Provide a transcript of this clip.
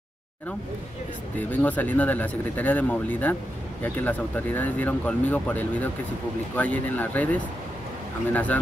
Vengo saliendo de la Secretaría de Movilidad, ya que las autoridades dieron conmigo por el video que se publicó ayer en las redes, amenazando.